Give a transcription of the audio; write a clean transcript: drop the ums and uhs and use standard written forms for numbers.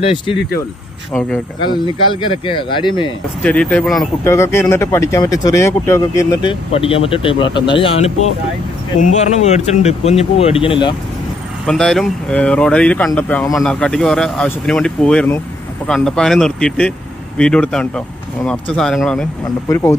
Study table. Okay okay. कल निकाल के रखेगा गाड़ी में। സ്റ്റഡി ടേബിൾ ആണ്, കുട്ടികൾക്കൊക്കെ ഇരുന്നിട്ട് പഠിക്കാൻ പറ്റിയ, ചെറിയ കുട്ടികൾക്കൊക്കെ ഇരുന്നിട്ട് പഠിക്കാൻ പറ്റിയ ടേബിൾ ആട്ടോ. എന്തായാലും ഞാനിപ്പോൾ മുമ്പ് പറഞ്ഞ മേടിച്ചിട്ടുണ്ട്, ഇപ്പോൾ ഇനിയിപ്പോൾ മേടിക്കണില്ല. അപ്പോൾ എന്തായാലും റോഡരികിൽ കണ്ടപ്പോൾ ഞങ്ങൾ മണ്ണാർക്കാട്ടേക്ക് വേറെ ആവശ്യത്തിന് വേണ്ടി പോവായിരുന്നു. അപ്പോൾ കണ്ടപ്പോൾ അങ്ങനെ നിർത്തിയിട്ട് വീഡിയോ എടുത്താണ് കേട്ടോ. നിറച്ച സാധനങ്ങളാണ്, കണ്ടപ്പോൾ ഒരു കൗതുകം.